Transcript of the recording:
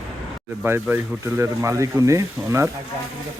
Bye bye হোটেলের মালিক উনি, ওনার।